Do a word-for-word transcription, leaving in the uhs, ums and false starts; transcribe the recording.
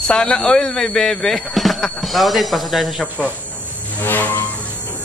Sana oil may bebe. Kapatid, pasok tayo sa shop ko.